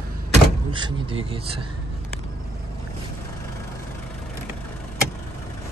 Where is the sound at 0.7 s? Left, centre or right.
Centre.